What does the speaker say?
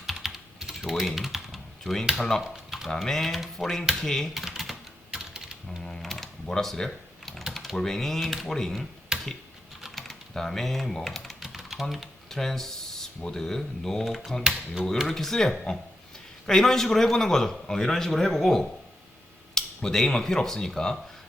join column, 그다음에 foreign key 뭐라 쓰래요? 골뱅이 foreign key, 그다음에 뭐 constraints mode no con 요 이렇게 쓰래요. 그러니까 이런 식으로 해보는 거죠. 이런 식으로 해보고 뭐 name은 필요 없으니까.